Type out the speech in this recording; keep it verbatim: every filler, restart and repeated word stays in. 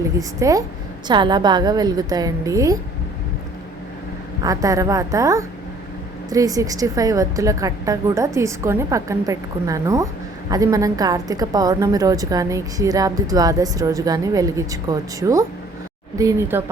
వెలిగిస్తే చాలా బాగా వెలుగుతాయండి. ఆ తర్వాత three sixty five వత్తుల కట్ట కూడా తీసుకొని పక్కన పెట్టుకున్నాను. అది మనం కార్తీక పౌర్ణమి రోజు కానీ క్షీరాబ్ది ద్వాదశి రోజు కానీ వెలిగించుకోవచ్చు. దీనితో.